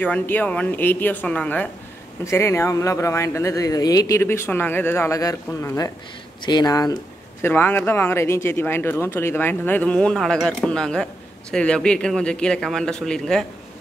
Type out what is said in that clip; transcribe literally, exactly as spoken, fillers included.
டுவெண்ட்டியோ one எயிட்டியோ சொன்னாங்க. எனக்கு சரியா ஞாபகம் இல்லை. அப்புறம் வாங்கிட்டு வந்து இது எயிட்டி ருபீஸ் சொன்னாங்க. இது எதுவும் அழகாக இருக்குன்னாங்க. சரி நான் சரி வாங்குறதா வாங்குறேன், இதையும் சேர்த்து வாங்கிட்டு வருவோம்னு சொல்லி இதை வாங்கிட்டு வந்தேன். இது மூணு அழகாக இருக்குன்னாங்க. சரி இது எப்படி இருக்குன்னு கொஞ்சம் கீழே கமெண்ட்டில் சொல்லிடுங்க.